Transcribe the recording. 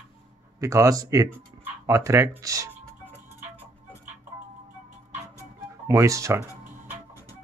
because it attracts moisture.